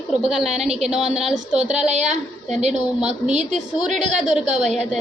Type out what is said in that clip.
కృపగల నాయన, నీకు ఎన్నో వందనాలు స్తోత్రాలయ్యా. తండ్రి, నువ్వు మాకు నీతి సూర్యుడిగా దొరికావయ్యా.